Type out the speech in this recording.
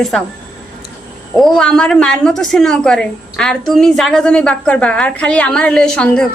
চাও। ও আমার মায়ের মতো স্নেহ করে, আর তুমি জায়গা জমি বাক করবা, আর খালি আমার লয়ে সন্দেহ।